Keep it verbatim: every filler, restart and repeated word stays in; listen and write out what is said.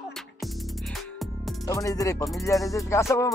Sama ni dire, pamilya ni dire. Asa mo?